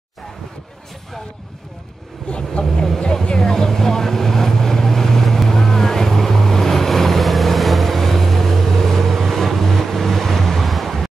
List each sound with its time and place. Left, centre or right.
2.2 s vehicle: left
2.6 s speech: centre
3.3 s vehicle: centre